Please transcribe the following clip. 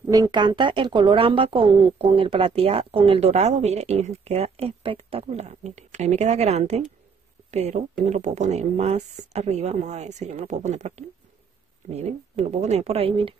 Me encanta el color ámbar con el plateado, con el dorado, mire, y me queda espectacular, mire. Ahí me queda grande, pero me lo puedo poner más arriba. Vamos a ver si yo me lo puedo poner por aquí. Miren, me lo puedo poner por ahí, miren.